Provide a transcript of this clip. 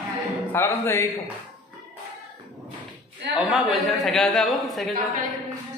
সারা কথা এই ও মা বলছেন সাইকেল যাবো, সাইকেল।